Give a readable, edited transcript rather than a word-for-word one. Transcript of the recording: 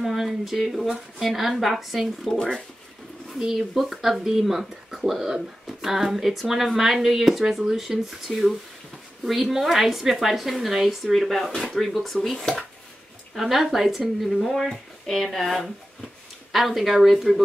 On and do an unboxing for the Book of the Month Club. It's one of my New Year's resolutions to read more. I used to be a flight attendant and I used to read about 3 books a week. I'm not a flight attendant anymore, and I don't think I read 3 books.